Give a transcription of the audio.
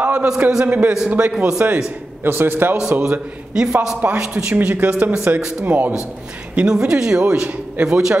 Fala, meus queridos MBs, tudo bem com vocês? Eu sou Estel Souza e faço parte do time de Customer Success do Mobius. E no vídeo de hoje eu vou te